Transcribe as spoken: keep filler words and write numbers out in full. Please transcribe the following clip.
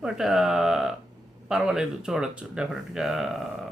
But పర్వాలేదు, చూడొచ్చు డెఫినెట్గా.